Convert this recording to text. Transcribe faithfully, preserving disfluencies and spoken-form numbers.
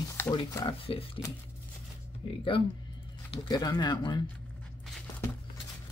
forty-five fifty. There you go. We're good on that one.